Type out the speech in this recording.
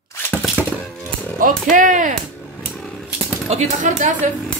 Okay، تأخرت، اسف.